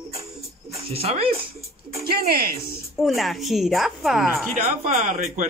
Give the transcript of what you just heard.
¿Sí sabes? ¿Quién es? Una jirafa. Una jirafa, recuerda.